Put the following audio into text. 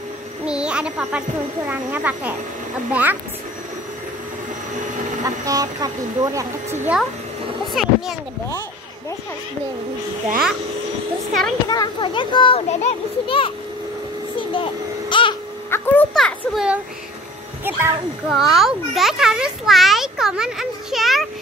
Nih ada papan seluncurannya pakai a bed, pakai tempat tidur yang kecil. Terus yang ini yang gede, terus harus beli yang ini juga. Terus sekarang kita langsung aja go. Udah deh, misi deh. Misi deh. Aku lupa, sebelum kita go, guys harus like, comment, and share.